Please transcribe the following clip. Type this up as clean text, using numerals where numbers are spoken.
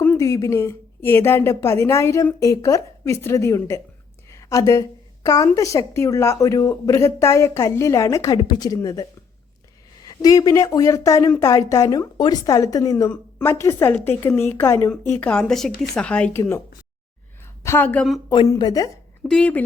ദ്വീപിന് ഏതാണ്ട് 10,000 ഏക്കർ വിസ്തൃതിയുണ്ട്. അത് കാന്തശക്തിയുള്ള ഒരു ബൃഹത്തായ കല്ലിലാണ് ഘടിപ്പിച്ചിരുന്നത്. ദ്വീപിനെ ഉയർത്താനും താഴ്ത്താനും ഒരു സ്ഥലത്തു നിന്നും മറ്റൊരു സ്ഥലത്തേക്ക് നീക്കാനും ഈ കാന്തശക്തി സഹായിക്കുന്നു. ഭാഗം 9. ദ്വീപിലെ.